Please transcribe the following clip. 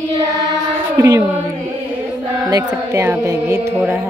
देख सकते हैं यहाँ पे गीत हो रहा है।